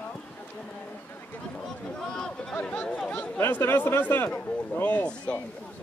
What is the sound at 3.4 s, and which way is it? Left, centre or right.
Speech, left.